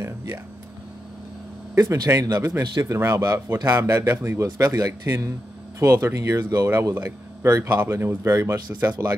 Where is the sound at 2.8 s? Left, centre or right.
Right.